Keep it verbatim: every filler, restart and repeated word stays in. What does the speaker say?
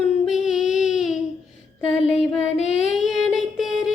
முன்பே தலைவனே என்னை.